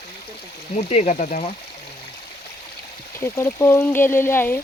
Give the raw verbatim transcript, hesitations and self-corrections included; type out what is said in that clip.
मोठी आहे का तात्या मग? खेकड पळून गेलेले आहे.